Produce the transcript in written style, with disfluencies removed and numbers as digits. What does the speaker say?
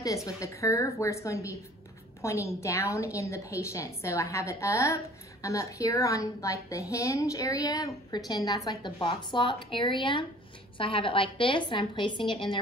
This with the curve where it's going to be pointing down in the patient. So I have it up, I'm up here on like the hinge area, pretend that's like the boxlock area. So I have it like this and I'm placing it in their